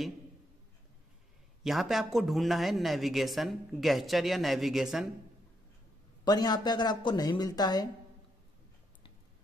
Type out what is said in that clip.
यहाँ पे आपको ढूंढना है नेविगेशन गेस्चर या नेविगेशन, पर यहाँ पे अगर आपको नहीं मिलता है।